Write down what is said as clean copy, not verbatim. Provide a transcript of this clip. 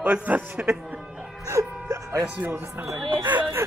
お久しぶり。怪しいおじさんがいる。